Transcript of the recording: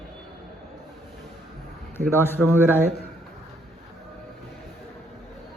इकडं आश्रम वगैरे आहेत.